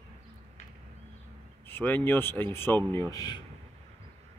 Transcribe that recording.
Sueños e insomnios.